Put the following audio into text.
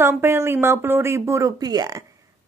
Sampai Rp50.000.